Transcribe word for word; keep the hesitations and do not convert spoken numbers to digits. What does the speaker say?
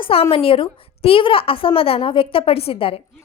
ಸಾಮಾನ್ಯರು ತೀವ್ರ ಅಸಮಾಧಾನ ವ್ಯಕ್ತಪಡಿಸಿದ್ದಾರೆ.